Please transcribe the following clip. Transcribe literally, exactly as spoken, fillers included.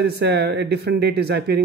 This uh, a different date is appearing.